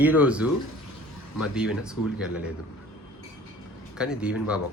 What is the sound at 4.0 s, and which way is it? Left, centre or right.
Speech, centre.